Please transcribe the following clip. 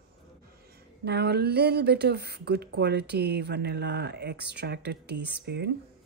Now a little bit of good quality vanilla extract, a teaspoon.